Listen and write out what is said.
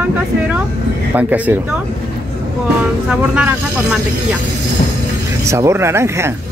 Pan casero. Pan casero. Con sabor naranja con mantequilla. Sabor naranja.